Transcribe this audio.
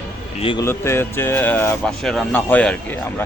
যেগুলোতে হচ্ছে বাঁশের রান্না হয় আর কি। আমরা।